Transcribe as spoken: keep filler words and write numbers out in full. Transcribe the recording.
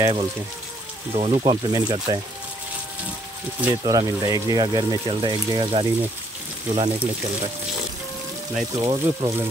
है बोलते हैं, दोनों कॉम्प्लीमेंट करता है, इसलिए थोड़ा मिल रहा है। एक जगह घर में चल रहा है, एक जगह गाड़ी में धुलाने के लिए चल रहा है, नहीं तो और भी प्रॉब्लम।